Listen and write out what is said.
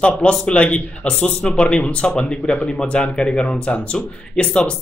प्लसको लागि सोच्नुपर्ने हुन्छ भन्ने कुरा पनि म जानकारी गराउन चाहन्छु। यस्तो अवस्था।